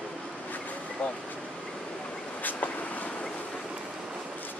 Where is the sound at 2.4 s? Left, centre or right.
Left.